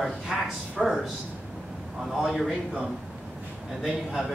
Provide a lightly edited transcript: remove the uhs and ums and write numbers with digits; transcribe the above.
Are taxed first on all your income, and then you have